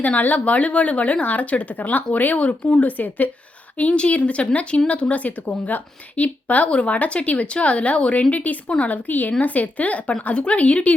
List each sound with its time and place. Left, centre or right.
0.2 s a woman's voice: left
3.8 s a woman's voice: left